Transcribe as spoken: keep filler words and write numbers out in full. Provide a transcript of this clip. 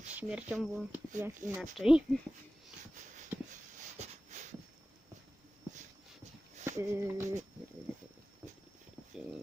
Śmiercią, bo jak inaczej. Yy,